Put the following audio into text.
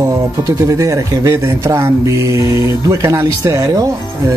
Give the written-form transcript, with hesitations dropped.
Potete vedere che vede entrambi due canali stereo.